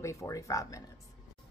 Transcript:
Be 45 minutes.